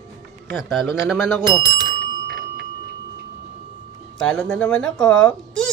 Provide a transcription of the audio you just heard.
Yan, talo na naman ako. Talo na naman ako.